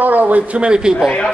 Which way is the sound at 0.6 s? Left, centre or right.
Right.